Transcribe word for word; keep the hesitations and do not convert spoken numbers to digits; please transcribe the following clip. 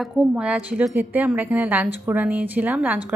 খুব মজা ছিল খেতে। আমরা এখানে লাঞ্চ করে নিয়েছিলাম। লাঞ্চ।